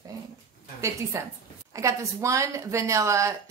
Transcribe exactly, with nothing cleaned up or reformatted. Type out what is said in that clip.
I think. fifty cents. I got this one vanilla.